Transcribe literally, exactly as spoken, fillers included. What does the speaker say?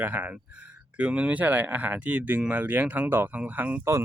อาหาร คือมันไม่ใช่อะไรอาหารที่ดึงมาเลี้ยงทั้งดอกทั้งทั้งต้น